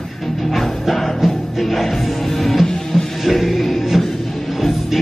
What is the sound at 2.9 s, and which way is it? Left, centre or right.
Music, centre.